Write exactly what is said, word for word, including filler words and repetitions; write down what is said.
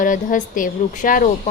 વરદ હસ્તે વૃક્ષારોપણ.